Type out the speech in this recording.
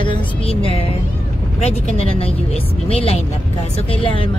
Talagang spinner, ready ka na lang ng USB. May line-up ka. So, kailangan.